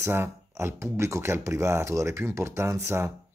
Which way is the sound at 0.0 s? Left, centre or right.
Right.